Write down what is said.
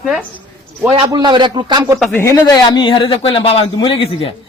ওই আবুল নামের এক লোক কাম করতেছে, হেনে যায় আমি হেরে যা কইলাম বাবা আমি তো মরে গেছি গে।